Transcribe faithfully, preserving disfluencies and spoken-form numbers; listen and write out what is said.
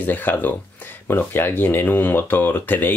Dejado, bueno, que alguien en un motor T D I.